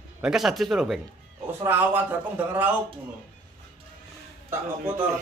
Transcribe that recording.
Bengke sadis piro, Beng? Wis rawat darpong ndang raup ngono. Tak apa ta.